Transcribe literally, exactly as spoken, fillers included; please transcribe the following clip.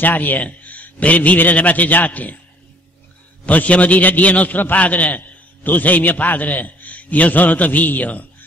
Per vivere da battezzati. Possiamo dire a Dio nostro Padre: tu sei mio Padre, io sono tuo figlio.